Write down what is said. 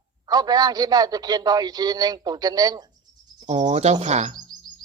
เขาไปนั่งที่แม่ตะเคียนทองอีกทีหนึ่งปู่จะเน้น อ๋อเจ้าค่ะ